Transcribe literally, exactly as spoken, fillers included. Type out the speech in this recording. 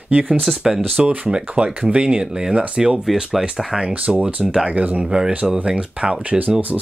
You can suspend a sword from it quite conveniently, and that's the obvious place to hang swords and daggers and various other things, pouches and all sorts.